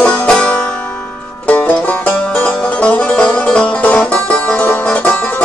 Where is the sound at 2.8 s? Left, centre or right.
Centre.